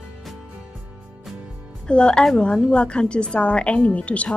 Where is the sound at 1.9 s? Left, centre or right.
Centre.